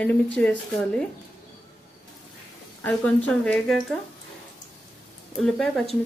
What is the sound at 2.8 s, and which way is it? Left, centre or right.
Speech, centre.